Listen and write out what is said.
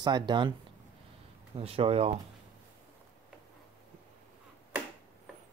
Side done. I'm gonna show y'all.